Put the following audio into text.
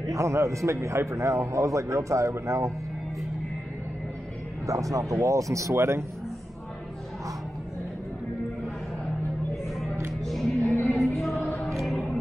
I don't know, this is making me hyper now. I was like real tired, but now bouncing off the walls and sweating.